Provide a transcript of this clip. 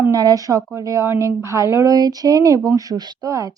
আপনারা সকলে অনেক ভালো রয়েছেন এবং সুস্থ আছেন।